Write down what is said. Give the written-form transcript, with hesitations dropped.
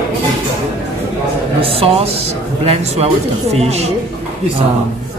The sauce blends well with the fish.